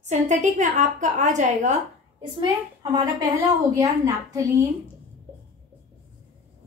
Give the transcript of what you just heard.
Synthetic में आपका आ जाएगा, इसमें हमारा पहला हो गया नैप्थलीन।